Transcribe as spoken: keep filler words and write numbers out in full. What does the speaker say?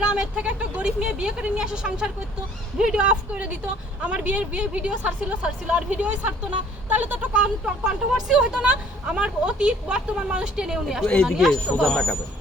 গ্রামের থেকে একটা গরিব মেয়ে বিয়ে করে নিয়ে এসে সংসার করতো, ভিডিও অফ করে দিত। আমার বিয়ের বিয়ে ভিডিও ছাড়ছিল ছাড়ছিল আর ভিডিওই ছাড়তো না, তাহলে তো একটা কন্ট্রোভার্সিও হতো না। আমার অতীত বর্তমান মানুষ টেনেও নিয়ে আসতো না, নিয়ে আসতো এইদিকে সোজা বলো। তাকাবেন।